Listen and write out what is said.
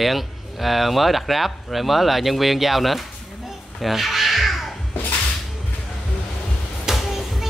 Mới đặt Grab rồi mới là nhân viên giao nữa. Yeah.